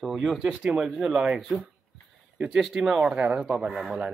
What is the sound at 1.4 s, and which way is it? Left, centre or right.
Speech, centre.